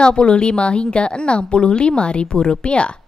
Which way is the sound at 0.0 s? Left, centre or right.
Left.